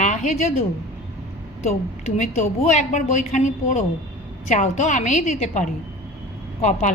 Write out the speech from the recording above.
হে যদু, তো তুমি তবুও একবার বইখানি পড়ো, চাও তো আমিই দিতে পারি। কপাল।